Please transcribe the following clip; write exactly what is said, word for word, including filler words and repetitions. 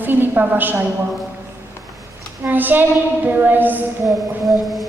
Filipa Waszajło. Na ziemi byłeś zwykły.